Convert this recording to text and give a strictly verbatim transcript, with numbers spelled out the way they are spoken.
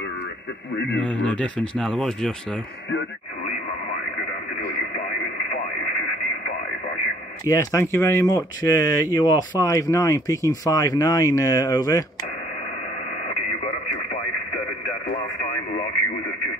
Uh, no difference now, there was just though. Lima Mike, good afternoon. You're five and five fifty-five, aren't you? Yes, thank you very much. Uh, you are five nine, peaking five nine, uh, over. Okay, you got up to five seven that last time. Last year was a